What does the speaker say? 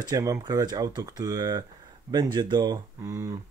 Chciałem Wam pokazać auto, które będzie do